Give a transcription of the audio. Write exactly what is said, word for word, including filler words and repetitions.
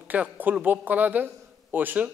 Qul bo'lib qoladi, o'sha.